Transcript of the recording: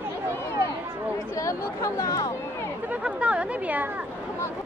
全部看不到，这边看不到，要那边。